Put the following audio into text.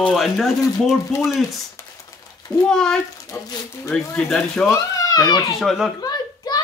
Another more bullets. What? Can Daddy show it? Daddy wants to show it. Look.